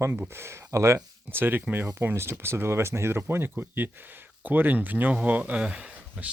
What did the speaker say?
Був. Але цей рік ми його повністю посадили весь на гідропоніку, і корінь в нього ось.